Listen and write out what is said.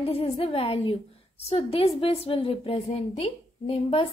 This is the value. So this base will represent the number.